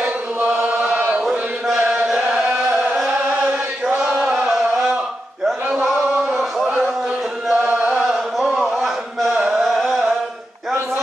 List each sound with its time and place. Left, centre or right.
0.0 s chant: right
2.1 s carnatic music: centre
4.1 s chant: centre
4.7 s a sound: right
7.5 s music: right
9.3 s chant: right
9.8 s chant: centre